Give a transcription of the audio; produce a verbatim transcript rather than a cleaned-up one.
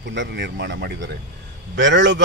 ಪುನರ್ ನಿರ್ಮಾಣ ಮಾಡಿದ್ದಾರೆ. ಬೆರಳು.